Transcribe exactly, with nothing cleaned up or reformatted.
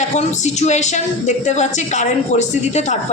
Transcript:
এখন সিচুয়েশন দেখতে পাচ্ছি, কারেন্ট পরিস্থিতিতে থার্ড।